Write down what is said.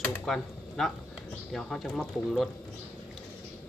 สุกก่อนเนาะเดี๋ยวเราจะมาปรุงรส